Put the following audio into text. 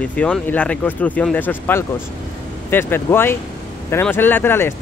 Y la reconstrucción de esos palcos. Césped guay. Tenemos el lateral este.